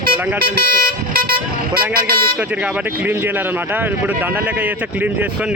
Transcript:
పొలం కాడికి తీసుకొచ్చారు కాబట్టి క్లీన్ చేయలేరు అనమాట. ఇప్పుడు దండ లెక్క చేస్తే క్లీన్ చేసుకొని.